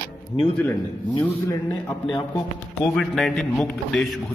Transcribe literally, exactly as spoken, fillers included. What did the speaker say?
New Zealand ने New Zealand ने अपने आप को कोविड नाइनटीन मुक्त देश घोषित।